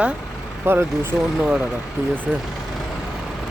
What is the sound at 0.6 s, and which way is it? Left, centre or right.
Speech, right.